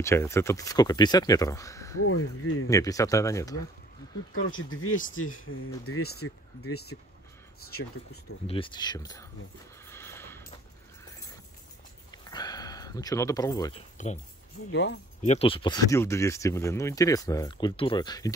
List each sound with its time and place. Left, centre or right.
0.0 s speech: centre
2.0 s speech: left
2.7 s speech: centre
4.3 s speech: left
8.5 s speech: centre
9.8 s a sound: centre
12.3 s speech: centre
13.9 s speech: left
14.7 s speech: left
15.2 s speech: left